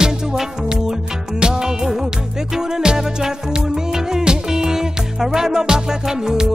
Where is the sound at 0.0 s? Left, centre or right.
Centre.